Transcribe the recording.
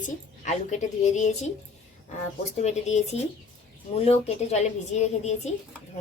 আলু কেটে ধুয়ে দিয়েছি, পোস্ত বেটে দিয়েছি, মূলো কেটে জলে ভিজিয়ে রেখে দিয়েছি।